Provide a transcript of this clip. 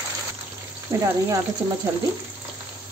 इसमें डालेंगे आधा चम्मच हल्दी।